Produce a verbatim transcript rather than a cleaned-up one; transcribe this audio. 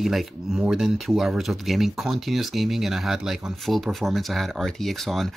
Like more than two hours of gaming, continuous gaming, and I had like on full performance, I had R T X on.